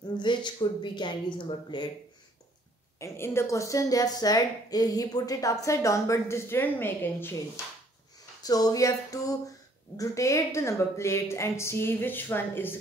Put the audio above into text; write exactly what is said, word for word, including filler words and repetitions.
Which could be Candy's number plate. And in the question they have said he put it upside down, but this didn't make any change. So we have to rotate the number plates and see which one is.